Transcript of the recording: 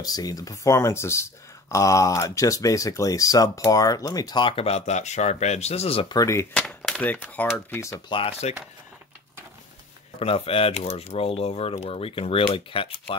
See, the performance is just basically subpar. Let me talk about that sharp edge. This is a pretty thick, hard piece of plastic. Sharp enough edge where it's rolled over to where we can really catch plastic.